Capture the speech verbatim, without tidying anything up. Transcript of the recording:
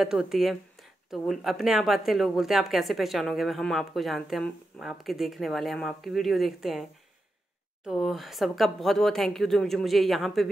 होती है तो वो अपने आप आते हैं लोग, बोलते हैं आप कैसे पहचानोगे, हम आपको जानते हैं, हम आपके देखने वाले हैं, हम आपकी वीडियो देखते हैं। तो सबका बहुत बहुत thank you जो जो मुझे यहाँ पे भी।